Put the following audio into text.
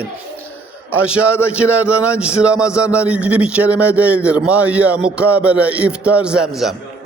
Aşağıdakilerden hangisi Ramazan'la ilgili bir kelime değildir? Mahya, mukabele, iftar, zemzem.